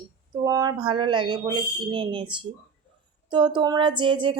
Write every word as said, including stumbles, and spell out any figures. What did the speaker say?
তো আমার ভালো লাগে বলে কিনে এনেছি। তো তোমরা যে যেখানে।